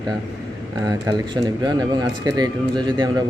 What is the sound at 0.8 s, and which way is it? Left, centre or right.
Speech, centre.